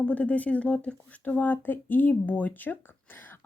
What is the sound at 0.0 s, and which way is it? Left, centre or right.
Speech, left.